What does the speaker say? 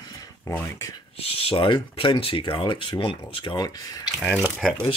Like so. Plenty of garlic, so we want lots of garlic. And the peppers.